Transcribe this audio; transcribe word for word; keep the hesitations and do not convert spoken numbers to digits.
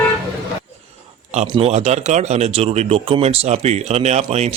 આપનું આધાર કાર્ડ અને જરૂરી ડોક્યુમેન્ટ્સ આપી અને આપ અહીંથી.